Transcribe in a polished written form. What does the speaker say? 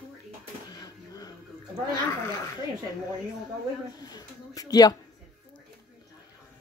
Brian, I'm going out to Saturday morning. You want to go with me? Yeah.